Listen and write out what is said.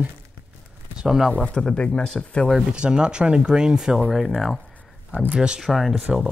So I'm not left with a big mess of filler because I'm not trying to grain fill right now. I'm just trying to fill the